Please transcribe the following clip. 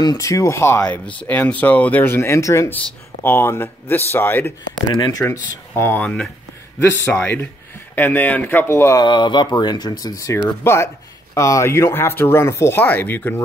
Two hives, and so there's an entrance on this side and an entrance on this side, and then a couple of upper entrances here, but you don't have to run a full hive. You can